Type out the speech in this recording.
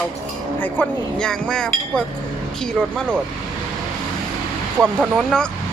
ให้คนย่างมาคือบ่ขี่รถมาโลด ท่วมถนนเนาะ